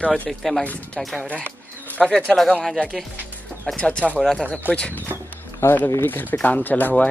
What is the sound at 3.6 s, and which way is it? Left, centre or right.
Speech, centre.